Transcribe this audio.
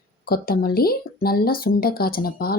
கொத்தமல்லி, நல்லா சுண்ட காய்ச்சின பால்.